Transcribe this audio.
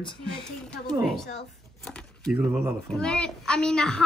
You might take a couple for yourself. You're going to have a lot of fun. I mean,